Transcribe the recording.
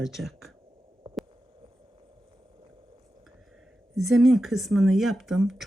Zemin kısmını yaptım.